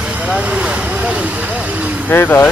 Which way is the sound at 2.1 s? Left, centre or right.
Left.